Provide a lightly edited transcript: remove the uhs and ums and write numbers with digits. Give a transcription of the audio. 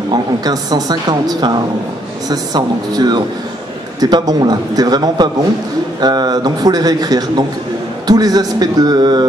En 1550, enfin 1600, donc t'es pas bon là, t'es vraiment pas bon, donc faut les réécrire. Donc tous les aspects de